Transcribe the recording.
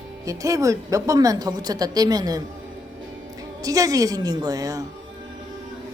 이게 테이프를 몇 번만 더 붙였다 떼면은 찢어지게 생긴 거예요.